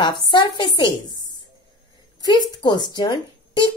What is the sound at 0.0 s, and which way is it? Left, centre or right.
Speech, centre.